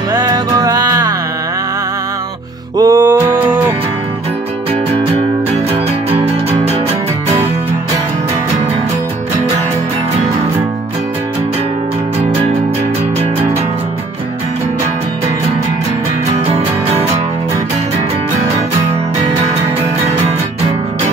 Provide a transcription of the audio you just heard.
Merry-go-round. Oh.